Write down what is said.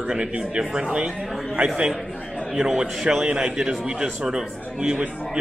Going to do differently. I think, what Shelly and I did is we just sort of, we would,